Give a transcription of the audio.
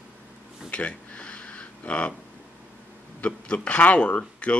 Okay. The power goes.